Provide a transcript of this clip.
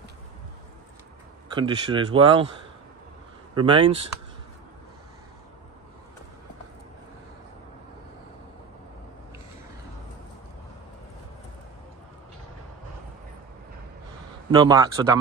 Condition as well remains. No marks or damage.